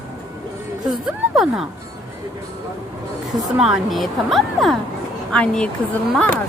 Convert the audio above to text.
Kızdın mı bana? Kızma anneye, tamam mı? Anneye kızılmaz.